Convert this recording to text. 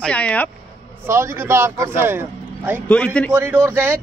से आए हैं आप? साहब जी गुरदासपुर से आए हैं। तो इतने कॉरिडोर से आए।